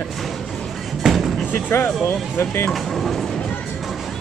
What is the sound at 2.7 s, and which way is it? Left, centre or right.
Train, centre.